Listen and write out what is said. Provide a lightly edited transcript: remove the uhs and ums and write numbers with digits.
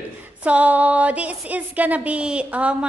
So this is gonna be, oh.